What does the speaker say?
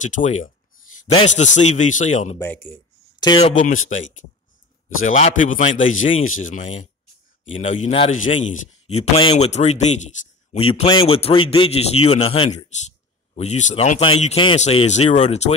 to 12. That's the CVC on the back end. Terrible mistake. See, a lot of people think they geniuses, man. You know, you're not a genius. You're playing with three digits. When you're playing with three digits, you're in the hundreds. Well, the only thing you can say is 0 to 12.